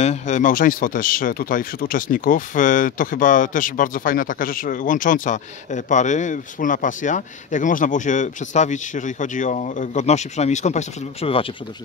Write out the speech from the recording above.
Małżeństwo też tutaj wśród uczestników. To chyba też bardzo fajna taka rzecz łącząca pary, wspólna pasja. Jakby można było się przedstawić, jeżeli chodzi o godności przynajmniej, skąd Państwo przybywacie przede wszystkim?